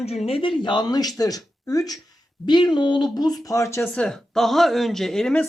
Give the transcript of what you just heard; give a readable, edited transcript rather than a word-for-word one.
Öncül nedir? Yanlıştır. 3. Bir nolu buz parçası daha önce erime